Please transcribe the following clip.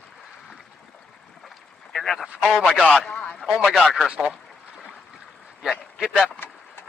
You're gonna have to, oh my God. Oh my God, Crystal. Yeah, get that.